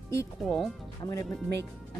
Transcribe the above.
Equal, I'm going to make